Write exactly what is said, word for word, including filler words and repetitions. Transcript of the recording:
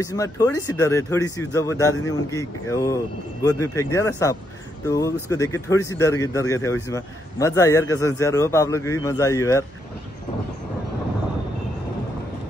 इसमें थोड़ी सी डर है, थोड़ी सी, जब वो दादी ने उनकी वो गोद में फेंक दिया ना सांप, तो वो उसको देख के थोड़ी सी डर गए डर गए थे। उसमें मजा आई यार कसम से यार, होप आप लोग को भी मजा आई हो यार।